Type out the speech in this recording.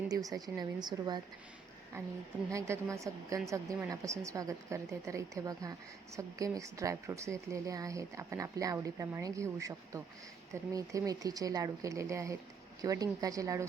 दिवसाची नवीन सुरुवात आणि पुन्हा एकदा तुम्हाला सगळ्यांचं अगदी मनापासून स्वागत करते. तर इथे बघा, सगळे mix dry fruits घेतलेले आहेत. आपण आपल्या आवडीप्रमाणे घेऊ शकतो. तर मी इथे मेथीचे लाडू केलेले आहेत किंवा डिंकाचे लाडू.